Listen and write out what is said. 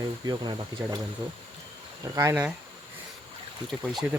उपयोग नाही बाकीच्या डब्यांचो. तर काय नाही, तुमचे पैसे तर.